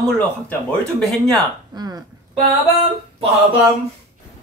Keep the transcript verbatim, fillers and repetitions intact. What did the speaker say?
선물로 각자 뭘 준비했냐? 응. 빠밤! 빠밤.